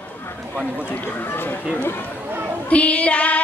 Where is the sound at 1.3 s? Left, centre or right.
Left.